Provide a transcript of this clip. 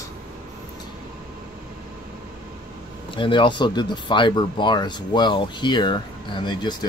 And they also did the fiber bar as well here, and they just